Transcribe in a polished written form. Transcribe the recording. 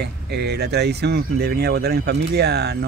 La tradición de venir a votar en familia no.